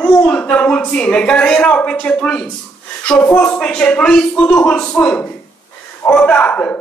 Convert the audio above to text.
Multă mulțime care erau pecetluiți și au fost pecetluiți cu Duhul Sfânt. Odată.